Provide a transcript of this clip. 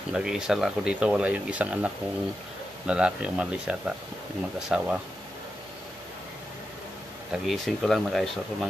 Nag-iisa lang ako dito, wala yung isang anak kong lalaki, umalis yata, yung mag-asawa. Kagising ko lang, nag-ayos ako ng